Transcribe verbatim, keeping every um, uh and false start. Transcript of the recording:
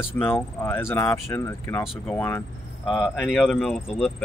This mill uh, as an option. It can also go on uh, any other mill with the lift.